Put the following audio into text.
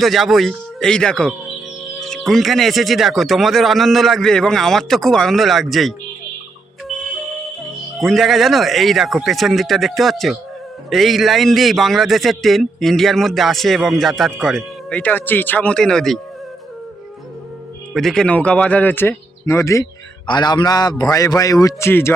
তো যাবোই। এই দেখো কোনখানে এসেছি, দেখো তোমাদের আনন্দ লাগবে এবং আমার তো খুব আনন্দ লাগছেই। কোন জায়গায় জানো? এই দেখো পেছন দিকটা দেখতে পাচ্ছ? এই লাইন দিয়েই বাংলাদেশের ট্রেন ইন্ডিয়ার মধ্যে আসে এবং যাতায়াত করে। এইটা হচ্ছে ইছামতি নদী। ওদিকে নৌকা বাঁধা রয়েছে নদী, আর আমরা ভয়ে ভয়ে উঠছি।